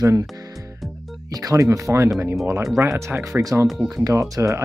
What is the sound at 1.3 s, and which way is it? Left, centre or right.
Speech, right.